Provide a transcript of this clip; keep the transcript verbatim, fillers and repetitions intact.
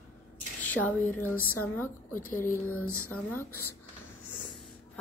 შავი რელსა მაქვს, ყვითელი რელსა მაქვს.